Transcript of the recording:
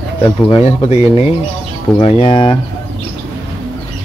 Dan bunganya seperti ini, bunganya.